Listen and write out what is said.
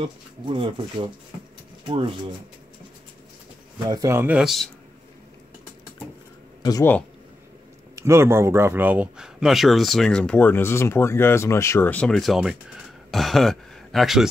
What did I pick up? Where is that? I found this as well. Another Marvel graphic novel. I'm not sure if this thing is important. Is this important, guys? I'm not sure. Somebody tell me. Actually,